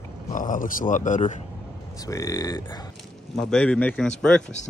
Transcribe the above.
Oh, that looks a lot better. Sweet. My baby making us breakfast.